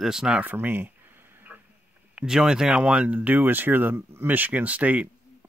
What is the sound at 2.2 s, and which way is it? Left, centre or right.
Speech, centre.